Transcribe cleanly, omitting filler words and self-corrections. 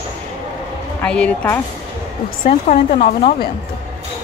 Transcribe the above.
Aí ele tá por R$ 149,90.